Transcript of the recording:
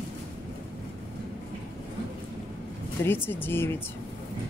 39.